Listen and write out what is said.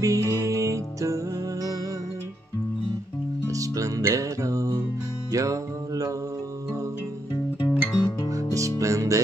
Vita, splendero your love, splendero.